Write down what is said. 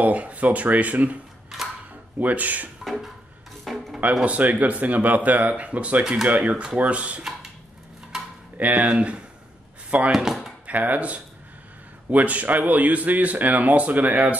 Filtration, which I will say a good thing about that. Looks like you got your coarse and fine pads, which I will use these, and I'm also going to add